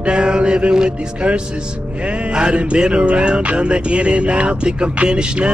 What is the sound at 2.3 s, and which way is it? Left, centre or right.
Music, right.